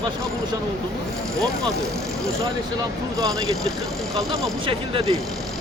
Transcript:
Başka buluşan oldu mu? Olmadı. Musa Aleyhisselam Tur Dağı'na gitti, 40 gün kaldı ama bu şekilde değil.